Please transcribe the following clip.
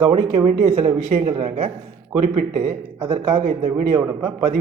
கவனிக்க வேண்டிய சில விஷயங்கள் நாங்கள் குறிப்பிட்டு அதற்காக இந்த வீடியோவை நம்ம பதிவு.